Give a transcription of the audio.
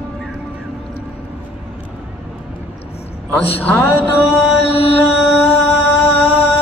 أشهد أن لا.